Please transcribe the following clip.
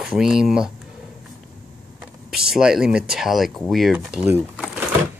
Cream, slightly metallic, weird blue.